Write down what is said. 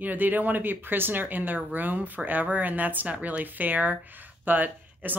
They don't want to be a prisoner in their room forever, and that's not really fair. But as